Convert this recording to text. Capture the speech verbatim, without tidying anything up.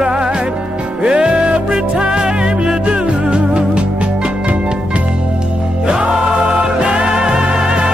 Right every time you do. Don't